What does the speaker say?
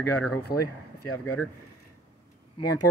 Gutter, hopefully, if you have a gutter. More importantly,